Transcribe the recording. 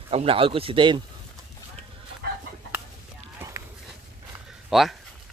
Ông nội của Stin. Ủa?